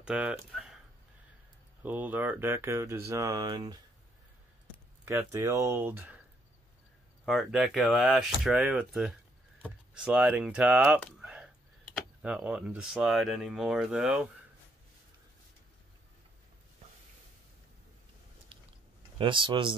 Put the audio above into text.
That old Artdeco design. Got the old Art Deco ashtray with the sliding top. Not wanting to slide anymore though. This was